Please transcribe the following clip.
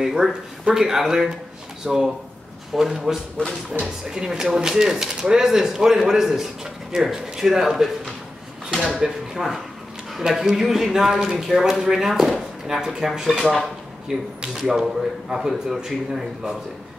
Work it out of there. So, Odin, what is this? I can't even tell what this is. What is this? Odin, what is this? Here, chew that a bit for me. Chew that a bit for me. Come on. Like, you usually not even care about this right now, and after camera shuts off, he'll just be all over it. I put a little treat in there and he loves it.